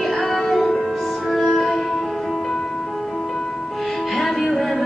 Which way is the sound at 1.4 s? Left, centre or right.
Centre.